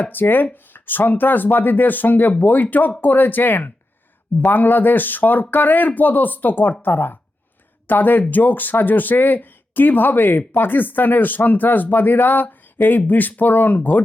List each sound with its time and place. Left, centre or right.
0.0 s speech: left